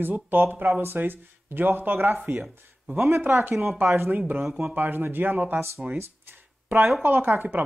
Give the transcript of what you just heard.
O top para vocês de ortografia. Vamos entrar aqui numa página em branco, uma página de anotações. Para eu colocar aqui para